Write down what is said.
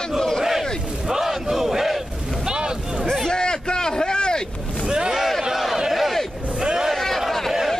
Геть! Банду геть! Зека геть! Зека геть! Зека геть!